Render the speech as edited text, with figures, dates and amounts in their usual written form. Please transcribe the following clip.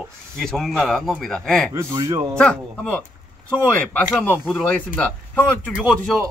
이게 전문가가 한 겁니다. 예. 왜 놀려? 자, 한번 송어의 맛을 한번 보도록 하겠습니다. 형은 좀 요거 드셔.